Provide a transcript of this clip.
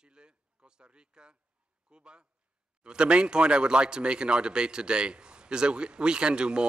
Chile, Costa Rica, Cuba. But the main point I would like to make in our debate today is that we can do more.